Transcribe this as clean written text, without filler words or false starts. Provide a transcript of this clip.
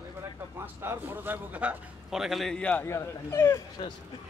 এবার একটা মাস্টার বড় যাইবো গা, পরে খালি ইয়া ইয়া শেষ।